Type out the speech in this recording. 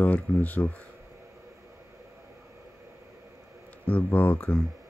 Sharpness of the Balkan.